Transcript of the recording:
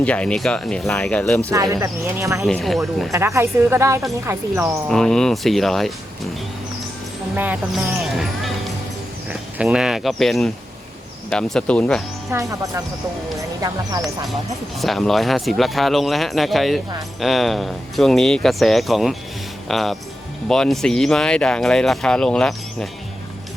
ใหญ่นี้ก็เนี่ยลายก็เริ่มสวย ลายเป็นแบบนี้อันนี้มาให้โชว์ดู แต่ถ้าใครซื้อก็ได้ตอนนี้ขาย400 400 ต้นแม่ต้นแม่ ข้างหน้าก็เป็นดำสตูลป่ะ ใช่ค่ะบอลดำสตูลอันนี้ดำราคาเหลือ350 350 ราคาลงแล้วฮะนะใคร ลงค่ะ ช่วงนี้กระแสของบอลสีไม้ด่างอะไรราคาลงแล้วนะ